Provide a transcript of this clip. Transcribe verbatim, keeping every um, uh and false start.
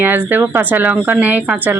পেঁয়াজ দেবো, কাঁচা লঙ্কা নেই, কাঁচা।